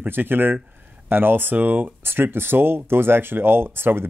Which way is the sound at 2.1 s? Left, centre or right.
Right.